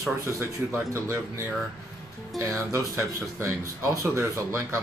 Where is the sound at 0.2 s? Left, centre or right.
Right.